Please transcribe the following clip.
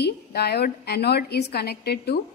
Diode anode is connected to